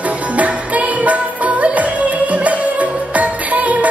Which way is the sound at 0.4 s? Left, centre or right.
Right.